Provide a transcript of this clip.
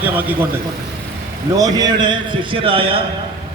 ാക്കിക്കൊണ്ട് ലോഹിയയുടെ ശിഷ്യരായ.